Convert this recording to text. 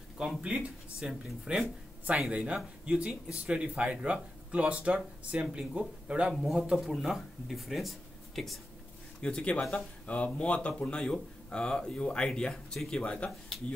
Complete sampling frame चाहिँदैन। यो चाहिँ stratified र cluster स्याम्पलिङको एउटा महत्त्वपूर्ण डिफरेन्स, ठिक छ। यो चाहिँ के भयो त? महत्त्वपूर्ण यो आइडिया चाहिँ के भयो त? यो।